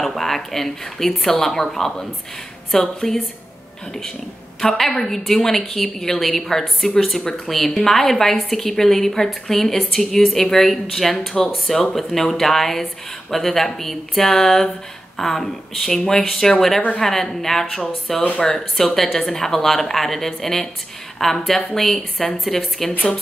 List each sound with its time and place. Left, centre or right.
0.0 s a woman's voice: centre
4.6 s a woman's voice: centre
11.1 s a woman's voice: centre